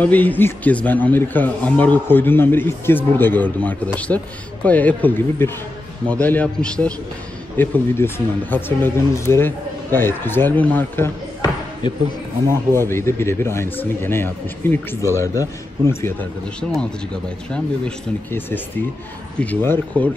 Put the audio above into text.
Huawei'yi ilk kez ben Amerika ambargo koyduğundan beri ilk kez burada gördüm arkadaşlar. Bayağı Apple gibi bir model yapmışlar. Apple videosundan da hatırladığınız üzere gayet güzel bir marka Apple ama Huawei'de birebir aynısını gene yapmış. 1300 dolarda bunun fiyatı arkadaşlar. 16 GB RAM ve 512 SSD gücü var. Core.